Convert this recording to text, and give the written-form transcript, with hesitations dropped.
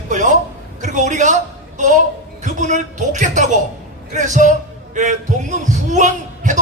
했고요. 그리고 우리가 또 그분을 돕겠다고 그래서 돕는 후원해도.